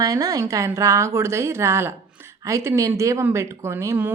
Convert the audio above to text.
ఇంకా ఆయన రాకూడదయి రాల. అయితే నేను దీపం పెట్టుకొని.